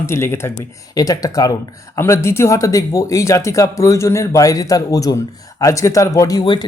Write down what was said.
লেগে থাকবে, এটা একটা কারণ। আমরা দ্বিতীয় হাটা দেখব, এই জাতিকা প্রয়োজনের বাইরে তার ওজন, আজকে তার বডি ওয়েট।